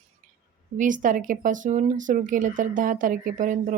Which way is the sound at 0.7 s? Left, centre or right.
Right.